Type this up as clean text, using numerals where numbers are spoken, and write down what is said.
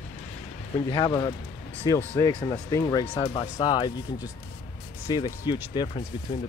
When you have a Z06 and a Stingray side by side, you can just see the huge difference between the